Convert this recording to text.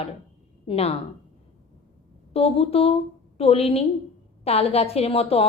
না, তবু তো টলিনি তালগাছের মতো।